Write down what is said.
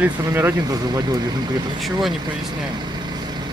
Полиция номер один тоже вводил режим крепости. Ничего не поясняем.